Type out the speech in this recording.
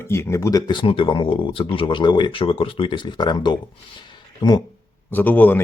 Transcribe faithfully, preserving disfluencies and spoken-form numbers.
І не буде тиснути вам у голову. Це дуже важливо, якщо ви користуєтесь ліхтарем довго. Тому задоволений.